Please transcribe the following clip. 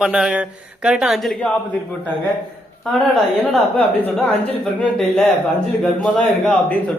பண்ணாங்க. கரெக்டா அஞ்சலிக்கு ஆப்பு திருப்பி விட்டாங்க. அடாடா என்னடா அப்ப அப்படின்னு சொல்லிட்டு அஞ்சலி பிரெக்னென்ட் இல்ல, அஞ்சலி கர்ப்பமா தான் இருக்கா அப்படின்னு சொல்லிட்டு.